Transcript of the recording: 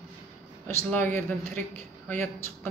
ئاشۇ لاگېردىن تىرىك ھايات چىققىنى.